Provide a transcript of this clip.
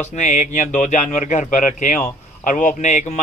उसने एक या दो जानवर घर पर रखे हों और वो अपने एक।